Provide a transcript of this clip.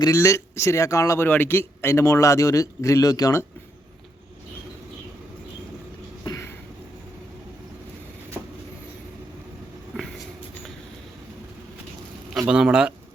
Grill ശരിയാക്കാനുള്ള പരിപാടിക്ക് അതിന്റെ മുകളിൽ ആദ്യം ഒരു ഗ്രില്ല് വയ്ക്കുകയാണ്. അപ്പോൾ നമ്മുടെ